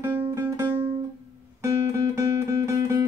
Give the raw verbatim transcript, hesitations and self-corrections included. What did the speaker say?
(no speech)